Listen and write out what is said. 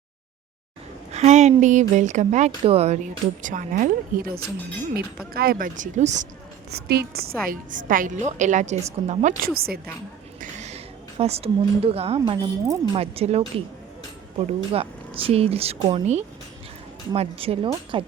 Hi అండి, welcome back to our YouTube channel. ఈరోజు మనం మిరపకాయ బజ్జీలు స్ట్రీట్ స్టైల్లో ఎలా చేసుకుందామో చూసేద్దాం. ఫస్ట్ ముందుగా మనము మధ్యలోకి పొడువుగా చీల్చుకొని మధ్యలో కట్.